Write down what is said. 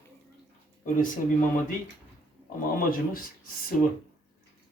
Öylesine bir mama değil. Ama amacımız sıvı.